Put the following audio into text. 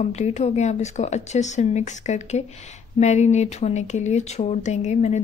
Complete हो गया। अब इसको अच्छे से मिक्स करके मैरिनेट होने के लिए छोड़ देंगे। मैंने।